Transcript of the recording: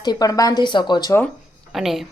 પણ બાંધી શકો છો અને.